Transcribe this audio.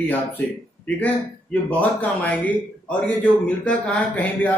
आपसे, ठीक है। ये बहुत काम आएगी। और ये जो मिलता कहाँ है, कहीं भी आप।